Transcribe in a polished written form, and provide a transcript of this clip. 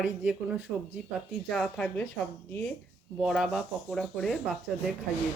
বাড়ির যে কোনো সবজিপাতি যা থাকবে সব দিয়ে বড়া বা পকোড়া করে বাচ্চাদের খাইয়ে।